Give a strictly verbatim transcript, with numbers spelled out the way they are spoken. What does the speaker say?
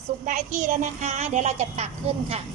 สุกได้ที่แล้วนะคะ เดี๋ยวเราจะตักขึ้นค่ะ